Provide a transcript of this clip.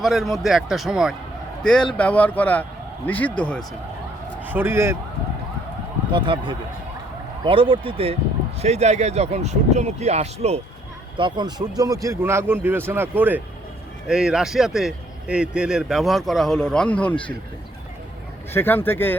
খাবারের মধ্যে একটা সময় তেল ব্যবহার করা নিষিদ্ধ হয়েছিল শরীরের কথা ভেবে। পরবর্তীতে সেই জায়গায় যখন সূর্যমুখী আসলো, তখন সূর্যমুখীর গুণাগুণ বিবেচনা করে এই রাশিয়াতে এই তেলের ব্যবহার করা হলো রন্ধন শিল্পে। সেখান থেকে।